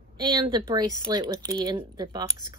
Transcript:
And the bracelet with the box.